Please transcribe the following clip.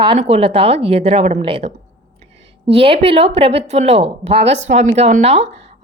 సానుకూలత ఎదురవడం లేదు. ఏపీలో ప్రభుత్వంలో భాగస్వామిగా ఉన్న